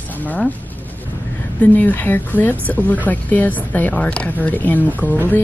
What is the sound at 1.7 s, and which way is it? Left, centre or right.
Speech, left.